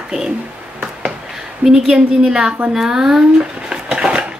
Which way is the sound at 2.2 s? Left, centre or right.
Centre.